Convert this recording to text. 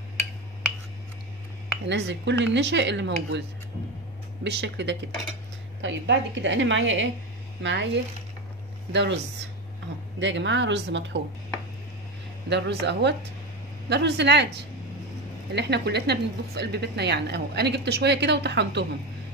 انزل كل النشا اللي موجود بالشكل ده كده. طيب بعد كده أنا معايا إيه؟ معايا ده رز اهو، ده يا جماعة رز مطحون، ده الرز اهوت، ده الرز العادي اللي إحنا كلتنا بنطبخه في قلب بيتنا يعني اهو. أنا جبت شوية كده وطحنتهم.